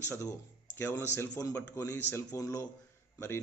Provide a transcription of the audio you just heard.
చదువు. కేవలం cell phone పట్టుకొని సెల్ ఫోన్లో మరి.